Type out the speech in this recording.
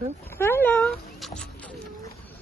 Hello.